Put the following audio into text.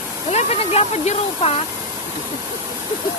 Wala pa naglapad yung rupa.